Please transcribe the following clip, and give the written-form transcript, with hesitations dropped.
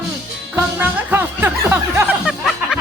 ของน้องของน้องของน้อง